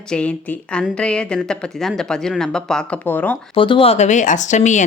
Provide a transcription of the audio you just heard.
ஜெயந்தி. அன்றைய தினத்தை பற்றி தான் இந்த பதிவில் நம்ம பார்க்க போகிறோம். பொதுவாகவே அஷ்டமி.